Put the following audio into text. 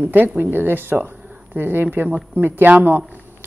Quindi adesso ad esempio mettiamo.